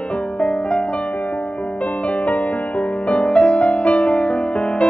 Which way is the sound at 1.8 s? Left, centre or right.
Left.